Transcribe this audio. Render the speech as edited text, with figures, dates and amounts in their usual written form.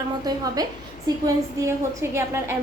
মতোই হবে। সিকোয়েন্স দিয়ে হচ্ছে গিয়ে আপনার।